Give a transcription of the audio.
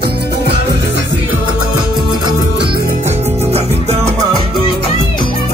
O barulho, sim senhor. O capitão mandou.